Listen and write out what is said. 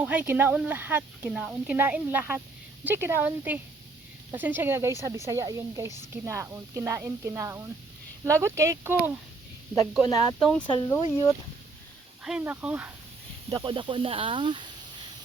Buhay, kinaon lahat. Kinaon, kinain lahat. Diyan kinaon te. Pasensya na guys, sa Bisaya yun guys. Kinaon, kinain, kinaon. Lagot kay ko. Dagko na atong saluyot. Ay nako. Dako-dako na ang.